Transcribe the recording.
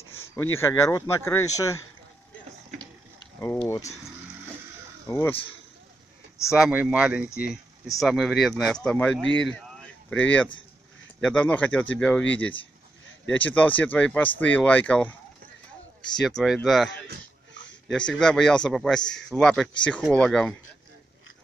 У них огород на крыше. Вот. Вот самый маленький и самый вредный автомобиль. Привет. Я давно хотел тебя увидеть. Я читал все твои посты и лайкал все твои, да. Я всегда боялся попасть в лапы к психологам.